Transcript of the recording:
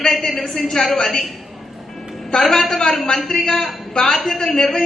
ఎక్కడైతే నివసించారో అది. తర్వాత వారు మంత్రిగా బాధ్యతలు.